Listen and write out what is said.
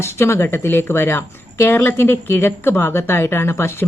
പശ്ചിമഘട്ടത്തിലേക്ക് വരാം. കേരളത്തിന്റെ കിഴക്ക് ഭാഗത്തായിട്ടാണ് പശ്ചിമ.